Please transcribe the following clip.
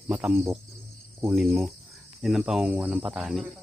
Matambok, kunin mo. Yan ang pangunguha ng patani.